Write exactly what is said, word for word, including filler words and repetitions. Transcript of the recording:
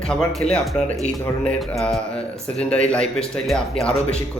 খাবার খেলে আপনার এই ধরনের সেডেন্টারি লাইফ স্টাইলে আপনি আরও বেশি ক্ষতি।